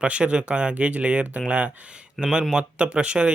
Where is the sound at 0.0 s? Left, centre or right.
Right.